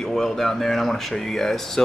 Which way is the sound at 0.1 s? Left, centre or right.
Centre.